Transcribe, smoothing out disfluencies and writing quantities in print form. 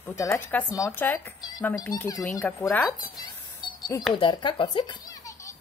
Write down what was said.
Buteleczka, smoczek, mamy Pinky Twink akurat i kołderka, kocyk.